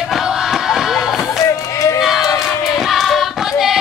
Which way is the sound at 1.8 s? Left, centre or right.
Left.